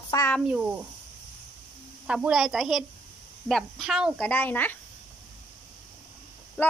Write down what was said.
ฟาร์มอยู่ ถ้าผู้ใดจะเฮ็ดแบบเฮาก็ได้นะ